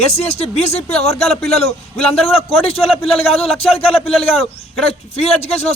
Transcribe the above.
SC, ST, BC వర్గాల పిల్లలు. వీళ్ళందరూ కూడా కోటీశ్వర్ల పిల్లలు కాదు, లక్షాధికారుల పిల్లలు కాదు. ఇక్కడ ఫ్రీ ఎడ్యుకేషన్.